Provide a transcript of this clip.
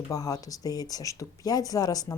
Багато, здається, штук 5 зараз на.